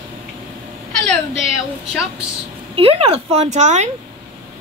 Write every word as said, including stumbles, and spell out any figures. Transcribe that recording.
Hello there, old chaps. You're not a fun time.